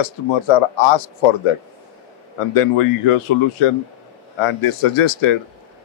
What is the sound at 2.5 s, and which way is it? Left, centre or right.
Speech, left.